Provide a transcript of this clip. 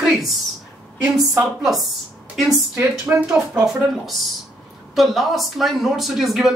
Increase in surplus in statement of profit and loss. The last line notes it is given.